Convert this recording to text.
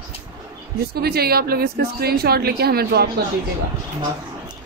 जिसको भी चाहिए आप लोग इसका स्क्रीनशॉट लेके हमें ड्रॉप कर दीजिएगा।